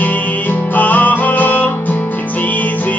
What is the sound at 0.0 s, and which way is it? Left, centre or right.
Music, left.